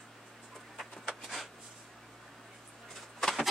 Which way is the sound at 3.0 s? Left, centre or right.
Centre.